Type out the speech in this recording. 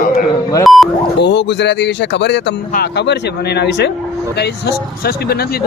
ઓહો ગુજરાતી વિશે ખબર છે તમને? હા, ખબર છે મને એના વિશે. સબસ્ક્રાઈબર નથી લીધું.